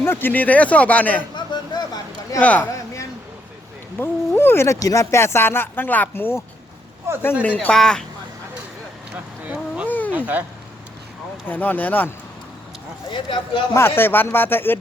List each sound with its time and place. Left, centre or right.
0.0 s speech: left
1.4 s a sound: left
2.4 s speech: centre
3.9 s speech: left
7.1 s speech: right
7.4 s speech: centre
7.7 s speech: centre
9.1 s a sound: centre
11.4 s speech: left
13.1 s speech: left
13.7 s speech: left